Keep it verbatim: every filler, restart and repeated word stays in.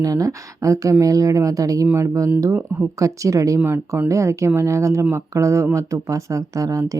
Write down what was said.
ನಾನು. ಅದಕ್ಕೆ ಮೇಲ್ಗಡೆ ಮತ್ತು ಅಡುಗೆ ಮಾಡಿ ಬಂದು ಹುಕ್ಕಚ್ಚಿ ರೆಡಿ ಮಾಡಿಕೊಂಡೆ. ಅದಕ್ಕೆ ಮನ್ಯಾಗ ಅಂದ್ರೆ ಮಕ್ಕಳು ಮತ್ತು ಉಪವಾಸ ಆಗ್ತಾರೆ ಅಂತ.